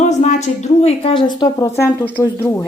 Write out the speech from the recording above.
Значить, другий каже 100% щось друге.